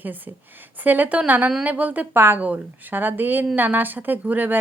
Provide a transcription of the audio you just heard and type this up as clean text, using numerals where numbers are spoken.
রেখেছে। ছেলে তো নানা নানি বলতে পাগল, সারাদিন নানার সাথে ঘুরে।